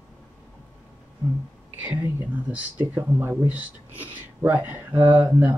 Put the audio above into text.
Okay, another sticker on my wrist. Right, now.